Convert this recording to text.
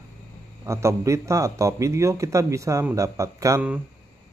Atau berita atau video, kita bisa mendapatkan.